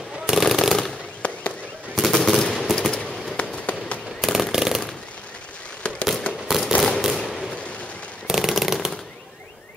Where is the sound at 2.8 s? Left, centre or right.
Centre.